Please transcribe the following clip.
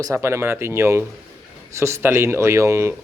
Usapan naman natin yung Sustalin o yung